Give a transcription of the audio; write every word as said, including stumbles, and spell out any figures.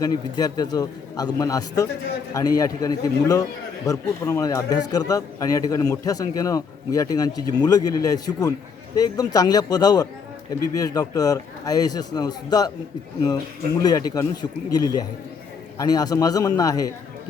ठिकाणी विद्यार्थ्याचं आगमन असतं आणि या ठिकाणी ते मुलं भरपूर प्रमाणात अभ्यास करतात आणि या ठिकाणी मोठ्या संख्येनं या ठिकाणची जी मुलं गेलेली आहेत शिकून, ते एकदम चांगल्या पदावर M B B S doctor, I S S सुद्धा मुलं या ठिकाणून शिकून गेलेली आहेत. आणि असं माझं म्हणणं आहे.